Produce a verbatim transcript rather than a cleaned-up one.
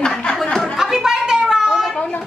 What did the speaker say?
Happy birthday, Ron!